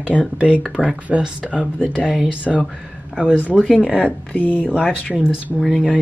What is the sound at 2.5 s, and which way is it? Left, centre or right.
Speech, centre.